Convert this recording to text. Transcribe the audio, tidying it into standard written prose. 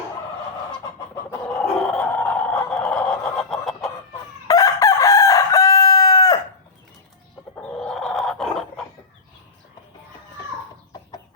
(no speech)